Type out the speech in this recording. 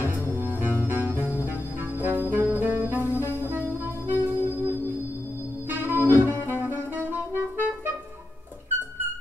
(no speech)